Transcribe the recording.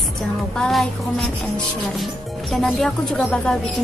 Jangan lupa like, comment, and share. Dan nanti aku juga bakal bikin